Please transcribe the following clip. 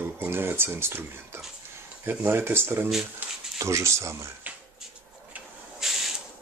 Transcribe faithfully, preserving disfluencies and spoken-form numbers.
Выполняется инструментом. На этой стороне то же самое.